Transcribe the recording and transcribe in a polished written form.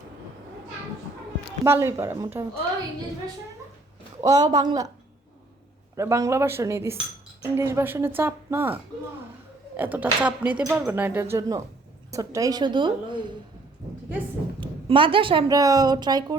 ভালোই পারে মোটামুটি। ও ইংলিশ ভার্সন না? ও বাংলা, ওরা বাংলা ভাষণই দিচ্ছে, ইংলিশ ভাষণে চাপ না, এতটা চাপ নিতে পারবে না এটার জন্য। ছোট্টাই শুধু। ঠিক আছে। মাদ্রাসা আমরা ট্রাই।